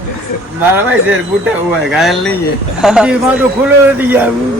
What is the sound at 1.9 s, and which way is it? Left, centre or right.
A man's voice, centre.